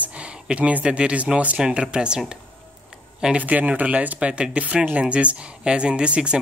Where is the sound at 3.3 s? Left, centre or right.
Right.